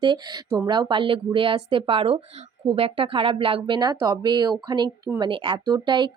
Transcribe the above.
তোমরাও পারলে ঘুরে আসতে পারো, খুব একটা খারাপ লাগবে না। তবে ওখানে মানে এতটাই।